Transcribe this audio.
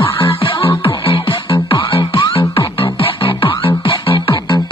(no speech)